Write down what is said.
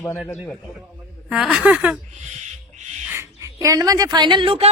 બને એટલે નહીં બતાવે. હા, એન્ડમાં જે ફાઇનલ લુક.